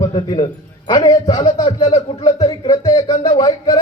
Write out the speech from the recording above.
पद्धतीनं. आणि हे चालत असलेलं कुठलं तरी कृत्य एखादा वाईट.